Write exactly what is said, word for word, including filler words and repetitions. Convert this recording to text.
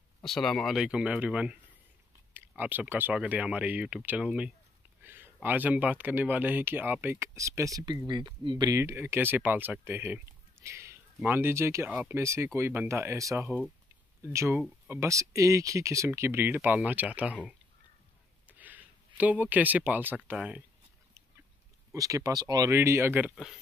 अस्सलाम वालेकुम एवरीवन, आप सबका स्वागत है हमारे यूट्यूब चैनल में। आज हम बात करने वाले हैं कि आप एक स्पेसिफिक ब्रीड कैसे पाल सकते हैं। मान लीजिए कि आप में से कोई बंदा ऐसा हो जो बस एक ही किस्म की ब्रीड पालना चाहता हो, तो वो कैसे पाल सकता है। उसके पास ऑलरेडी अगर।